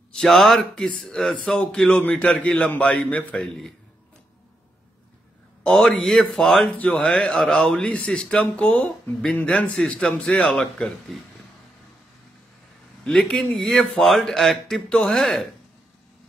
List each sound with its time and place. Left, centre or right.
0.1 s a man's voice: centre
3.4 s a man's voice: centre
5.6 s speech: centre
11.1 s a man's voice: centre
13.0 s a man's voice: centre